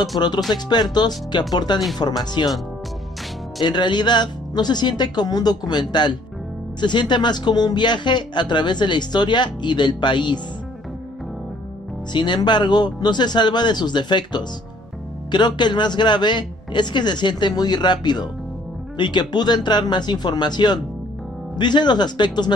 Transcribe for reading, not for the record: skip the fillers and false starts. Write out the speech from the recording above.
Por otros expertos que aportan información. En realidad, no se siente como un documental, se siente más como un viaje a través de la historia y del país. Sin embargo, no se salva de sus defectos. Creo que el más grave es que se siente muy rápido y que pudo entrar más información. Dice los aspectos más